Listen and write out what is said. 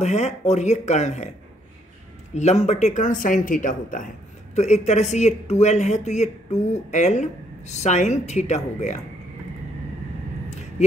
है और ये कर्ण है, लंब बटे कर्ण साइन थीटा होता है। तो एक तरह से ये 2L है तो ये 2L sine theta हो गया।